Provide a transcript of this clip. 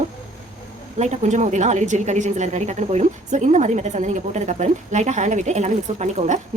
லைட்டாக கொஞ்சமாக ஊற்றலாம். ஆல்ரெடி ஜெல் கண்டிஷன்ஸில் இருக்கிற டக்குன்னு போயிடும். ஸோ இந்த மாதிரி மெத்தட்ஸ் வந்து நீங்கள் போட்டதுக்கப்புறம் லைட்டாக ஹேண்டை விட்டு எல்லாமே மிக்ஸ் அவுட் பண்ணிக்கோங்க.